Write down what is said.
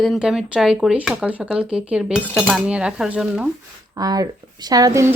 সেদিনকে আমি ট্রাই করি সকাল সকাল কেকের বেসটা বানিয়ে রাখার জন্য। আর সারাদিন।